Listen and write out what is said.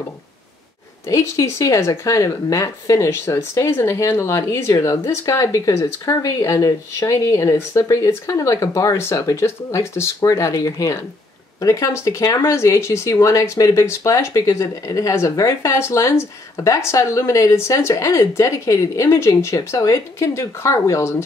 The HTC has a kind of matte finish, so it stays in the hand a lot easier, though. This guy, because it's curvy and it's shiny and it's slippery, it's kind of like a bar of soap. It just likes to squirt out of your hand. When it comes to cameras, the HTC One X made a big splash because it has a very fast lens, a backside illuminated sensor, and a dedicated imaging chip, so it can do cartwheels in